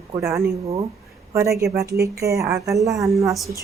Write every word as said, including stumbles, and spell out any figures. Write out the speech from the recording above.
ಕೂಡ ನೀವು ಹೊರಗೆ ಬರಲಿಕ್ಕೆ ಆಗಲ್ಲ ಅನ್ನುವ.